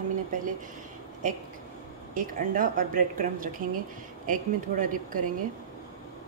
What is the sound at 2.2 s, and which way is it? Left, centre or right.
A woman's voice, right.